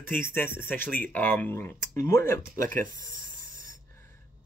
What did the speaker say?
Taste test is actually more like a.